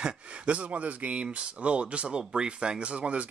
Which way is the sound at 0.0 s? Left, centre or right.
Right.